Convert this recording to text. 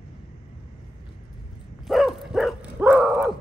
(no speech)